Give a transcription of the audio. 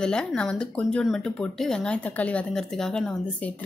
அதில் நான் வந்து கொஞ்சோண்டு மட்டும் போட்டு வெங்காயம் தக்காளி வதங்கிறதுக்காக நான் வந்து சேர்த்து.